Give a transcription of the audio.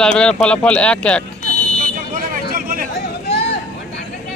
টাইব্রেকারের ফলাফল 1-1।